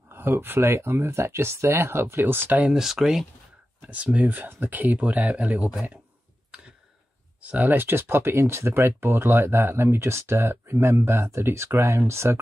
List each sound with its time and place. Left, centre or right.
0.1 s speech: right
2.7 s speech: centre
3.8 s speech: centre
7.4 s speech: right